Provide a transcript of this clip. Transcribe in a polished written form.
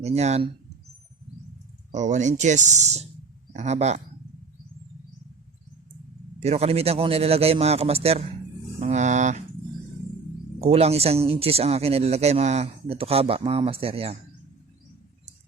Ganyan. O, 1 inches ang haba. Pero kalimitan kong nilalagay, mga kamaster, mga kulang isang inches ang aking nilalagay, mga ganito kahaba, mga master. Yan.